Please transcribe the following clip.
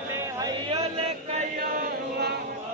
हयो ले कयो।